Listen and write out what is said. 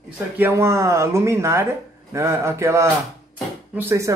Isso aqui é uma luminária, né? Aquela, não sei se é